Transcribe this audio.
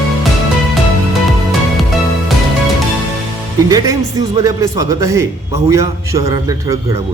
India times न्यूजमध्ये आपले स्वागत आहे. पाहूया शहरातल्या ठळक घडामोडी.